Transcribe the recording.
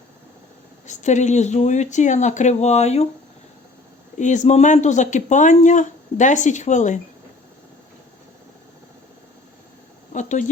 Стерилізуються, я накриваю. І з моменту закипання 10 хвилин. А тоді